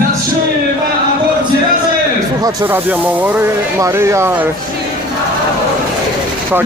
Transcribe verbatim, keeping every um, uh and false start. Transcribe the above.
Zatrzyma aborcję razem! Słuchacze Radia Maryja. Tak.